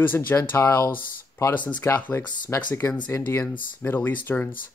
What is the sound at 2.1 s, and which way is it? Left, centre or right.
Speech, left.